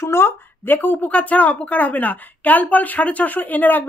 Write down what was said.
শুনো, দেখো উপকার ছাড়া অপকার হবে না। ক্যালপল 650 এনে রাখবে।